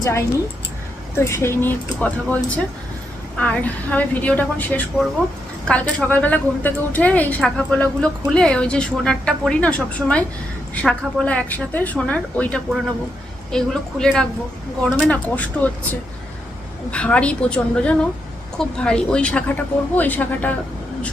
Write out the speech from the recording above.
যায়নি, তো সেই নিয়ে একটু কথা বলছে। আর আমি ভিডিওটা এখন শেষ করব। কালকে সকালবেলা ঘুম থেকে উঠে এই শাখা পোলাগুলো খুলে, ওই যে সোনারটা পরি না সবসময়, শাখা পোলা একসাথে সোনার, ওইটা পরে নেবো। এগুলো খুলে রাখবো, গরমে না কষ্ট হচ্ছে, ভারী প্রচণ্ড জানো, খুব ভারী। ওই শাখাটা পরবো, ওই শাখাটা।